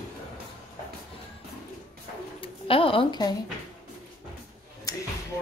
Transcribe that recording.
Oh, okay.